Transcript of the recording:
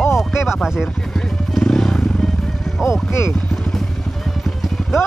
Oke Pak Basir. Oke.